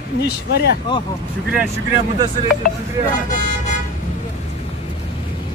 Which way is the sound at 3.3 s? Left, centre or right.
Left.